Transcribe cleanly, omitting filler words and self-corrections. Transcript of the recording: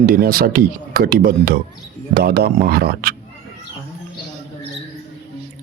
देण्यासाठी कटिबद्ध दादा महाराज.